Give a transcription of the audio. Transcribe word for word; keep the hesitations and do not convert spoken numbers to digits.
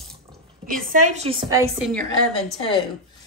It saves you space in your oven too.